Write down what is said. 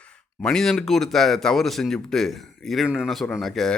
மனிதனுக்கு ஒரு தவறு செஞ்சுவிட்டு இறைவன் என்ன சொல்கிறானாக்க,